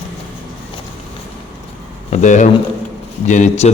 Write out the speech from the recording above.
അദ്ദേഹം ജനിച്ചത്.